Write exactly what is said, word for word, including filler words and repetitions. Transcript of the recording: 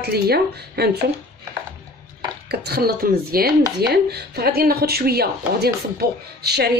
ليا هانتوما كتخلط مزيان مزيان. فغادي ناخذ شوية وغادي نصبوا الشعرية.